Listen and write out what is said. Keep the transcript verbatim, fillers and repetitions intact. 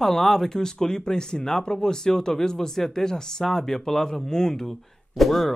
Palavra que eu escolhi para ensinar para você, ou talvez você até já sabe, a palavra mundo, world.